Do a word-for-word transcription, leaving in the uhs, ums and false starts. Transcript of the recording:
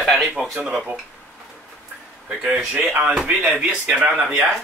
L'appareil ne fonctionnera pas. Fait que j'ai enlevé la vis qu'il y avait en arrière.